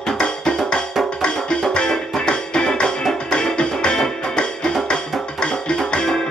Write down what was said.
(no speech)